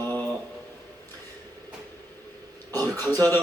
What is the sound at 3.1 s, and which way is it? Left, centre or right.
Speech, right.